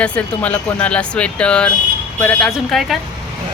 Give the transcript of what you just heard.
असेल तुम्हाला कोणाला स्वेटर, परत अजून काय काय?